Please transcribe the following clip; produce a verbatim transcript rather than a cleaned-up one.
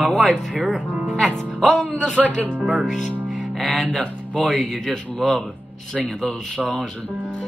My wife here on the second verse. And uh, boy, you just love singing those songs. And